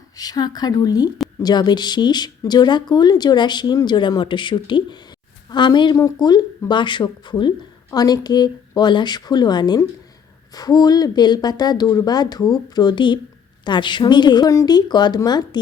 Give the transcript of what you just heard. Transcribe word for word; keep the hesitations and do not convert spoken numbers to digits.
শাঁখাডুলি, যবের শীষ, জোড়াকুল, জোড়া শিম, জোড়া মটরশুঁটি, আমের মুকুল, বাসক ফুল, অনেকে পলাশ ফুলও আনেন। ফুল, বেলপাতা, দূর্বা, ধূপ, প্রদীপ, তার সঙ্গে বীরখণ্ডী, কদমা।